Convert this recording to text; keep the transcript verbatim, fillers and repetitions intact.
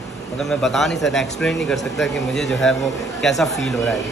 मतलब मैं बता नहीं सकता, एक्सप्लेन नहीं कर सकता कि मुझे जो है वो कैसा फील हो रहा है।